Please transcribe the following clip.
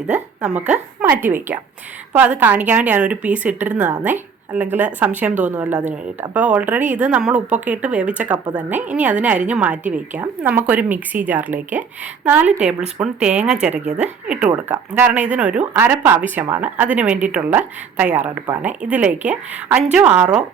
ഇത് നമുക്ക് മാറ്റി വയ്ക്കാം. അപ്പോൾ അത് കാണിക്കാൻ വേണ്ടി ഞാനൊരു പീസ് ഇട്ടിരുന്നതാണേ, അല്ലെങ്കിൽ സംശയം തോന്നുമല്ലോ അതിന് വേണ്ടിയിട്ട്. അപ്പോൾ ഓൾറെഡി ഇത് നമ്മൾ ഉപ്പൊക്കെ ഇട്ട് വേവിച്ച കപ്പ തന്നെ. ഇനി അതിനെ അരിഞ്ഞ് മാറ്റി വയ്ക്കാം. നമുക്കൊരു മിക്സി ജാറിലേക്ക് 4 ടേബിൾ സ്പൂൺ തേങ്ങ ചിരകിയത് ഇട്ട് കൊടുക്കാം. കാരണം ഇതിനൊരു അരപ്പ് ആവശ്യമാണ്, അതിന് വേണ്ടിയിട്ടുള്ള തയ്യാറെടുപ്പാണ്. ഇതിലേക്ക് 5ഓ 6ഓ